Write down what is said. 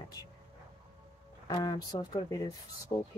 So I've got a bit of Scorpio.